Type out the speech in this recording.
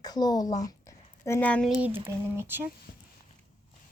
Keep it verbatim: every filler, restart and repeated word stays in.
Olan. Önemliydi benim için.